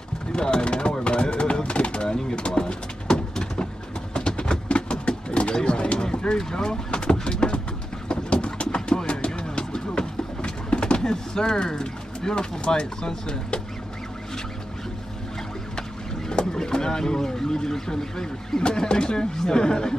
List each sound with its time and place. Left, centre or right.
0.3 s speech: left
1.0 s pigeon: left
4.1 s a sound: left
8.1 s vehicle: left
11.0 s a sound: centre
12.6 s speech: left
16.3 s speech: centre